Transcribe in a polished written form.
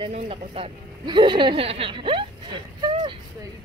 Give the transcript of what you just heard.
で飲んだことある。